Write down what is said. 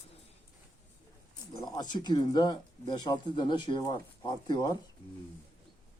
Böyle açık yerinde 5-6 tane şey var. Parti var.